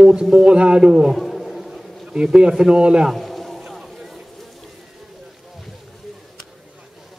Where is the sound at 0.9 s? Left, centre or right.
Centre.